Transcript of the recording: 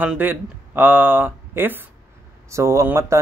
F. So ang mata.